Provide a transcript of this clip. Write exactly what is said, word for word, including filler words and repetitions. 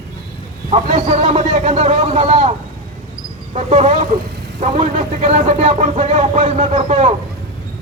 आपल्या शरीरामध्ये एखादा रोग झाला तर तो रोग समूळ नष्ट करण्यासाठी आपण सगळ्या उपाययोजना करतो.